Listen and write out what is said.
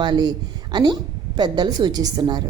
అని పెద్దలు సూచిస్తున్నారు.